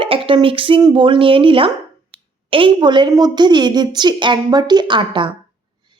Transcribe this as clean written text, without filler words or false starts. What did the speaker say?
একটা mixing bowl নিয়ে নিলাম। এই বোলের মধ্যে দিয়ে দিচ্ছি এক বাটি আটা।